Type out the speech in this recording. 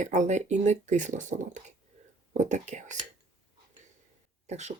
але і не кисло-солодке. Отаке ось. Так що.